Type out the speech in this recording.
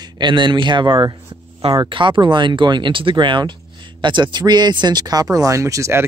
And then we have our copper line going into the ground. That's a 3/8 inch copper line, which is